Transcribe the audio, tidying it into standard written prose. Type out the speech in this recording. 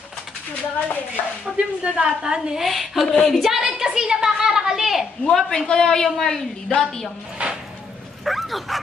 Madakal e. Pati mu dadatan e. Jared kasi na makarakal e. Wa pin, kaya ya Miley, dati yang.